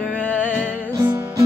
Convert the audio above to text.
Dangerous.